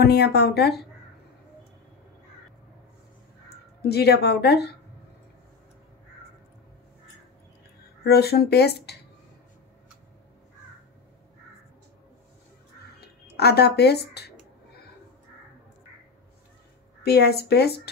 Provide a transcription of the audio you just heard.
ধনিয়া পাউডার, জিরা পাউডার, রসুন পেস্ট, আদা পেস্ট, পেঁয়াজ পেস্ট।